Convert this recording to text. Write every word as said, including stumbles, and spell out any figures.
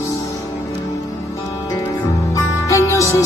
Ένιωσες.